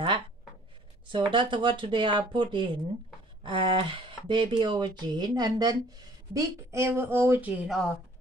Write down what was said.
So that's what today I put in baby aubergine and then big aubergine or.